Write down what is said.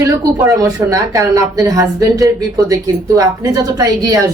কুপরামর্শ না, কারণ আপনার হাজবেন্ডের বিপদে কিন্তু আপনি যতটা এগিয়ে আসবেন।